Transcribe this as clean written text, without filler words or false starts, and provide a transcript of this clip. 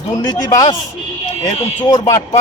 দুর্নীতিবাজ, এরকম চোর বাটপা।